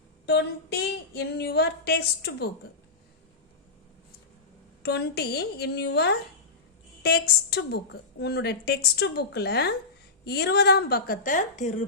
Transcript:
20 in your text book. 20 in your text book. உன்னோட text புக்கில் 20ஆம் பக்கத்தை.